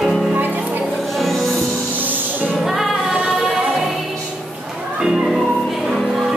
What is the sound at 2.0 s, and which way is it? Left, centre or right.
Music, right.